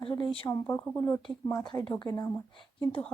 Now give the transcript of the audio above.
আসলে এই সম্পর্কগুলো ঠিক মাথায় ঢোকে না আমার, কিন্তু।